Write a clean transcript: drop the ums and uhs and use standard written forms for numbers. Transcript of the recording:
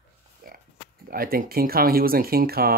I think King Kong, he was in King Kong.